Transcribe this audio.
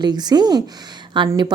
లెగిసి అన్ని.